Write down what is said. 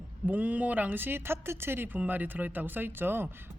몽모랑시 타트체리 분말이 들어있다고 써있죠.